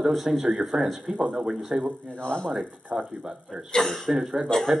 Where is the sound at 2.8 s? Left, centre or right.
Right.